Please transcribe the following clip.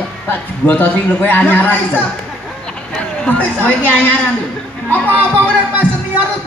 Tak jotosi lho kowe anyaran. Kowe iki anyaran. Apa-apa ngene pas senior.